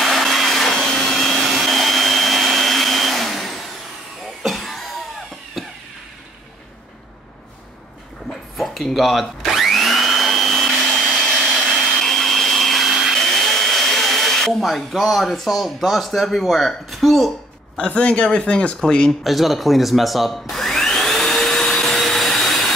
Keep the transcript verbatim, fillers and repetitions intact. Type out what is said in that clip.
Oh my fucking god. Oh my god, it's all dust everywhere. I think everything is clean. I just gotta clean this mess up.